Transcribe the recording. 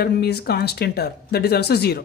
Term is constant term, that is also 0.